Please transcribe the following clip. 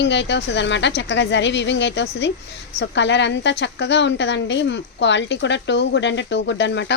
అయితే వస్తుంది అనమాట. చక్కగా జరీ వీవింగ్ అయితే వస్తుంది. సో కలర్ అంతా చక్కగా ఉంటుందండి. క్వాలిటీ కూడా టూ గుడ్ అంటే టూ గుడ్ అనమాట.